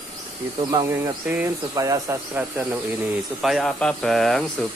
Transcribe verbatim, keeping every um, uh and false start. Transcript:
Itu mau ngingetin supaya subscribe channel ini. Supaya apa, Bang? Supaya